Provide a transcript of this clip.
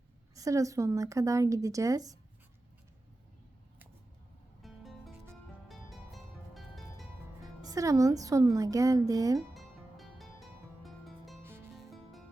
Sıra sonuna kadar gideceğiz. Sıramın sonuna geldim.